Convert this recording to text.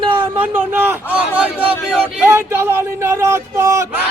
না, মানব না। অবৈধ বিওটি। এই দালালি না রাজপথ।